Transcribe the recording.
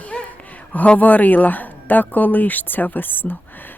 Говорила, та коли ж ця весна?